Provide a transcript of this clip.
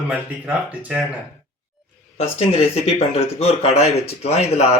Multicraft channel. First இந்த recipe பண்ணுறதுக்கு ஒரு கடாய் வச்சுக்கலாம். இதில்